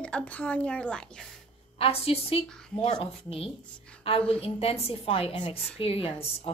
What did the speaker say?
Upon your life. As you seek more of me, I will intensify an experience of